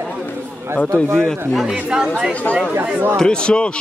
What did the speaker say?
Отойди от него. Трясешь.